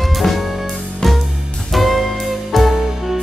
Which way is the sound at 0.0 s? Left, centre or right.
Centre.